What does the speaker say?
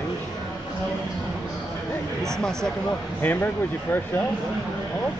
This is my second one. Hamburg was your first show? Oh,